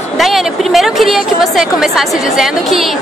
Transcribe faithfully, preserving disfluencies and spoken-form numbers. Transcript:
Daiane, primeiro eu queria que você começasse dizendo que